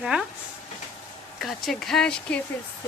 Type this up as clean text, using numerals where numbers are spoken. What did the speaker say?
কাঁচা ঘাস খেয়ে ফেলছে।